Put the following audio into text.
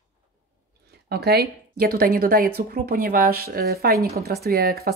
Ok? Ja tutaj nie dodaję cukru, ponieważ fajnie kontrastuje kwas.